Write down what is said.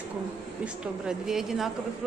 И что брать? Две одинаковых.